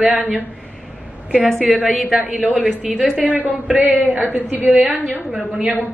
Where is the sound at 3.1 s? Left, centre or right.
Right.